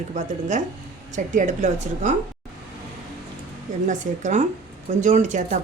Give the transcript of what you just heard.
பார்த்துடுங்க. சட்டி அடுப்பில் வச்சுருக்கோம். எண்ணெய் சேர்க்குறோம். கொஞ்சோண்டு சேர்த்தா.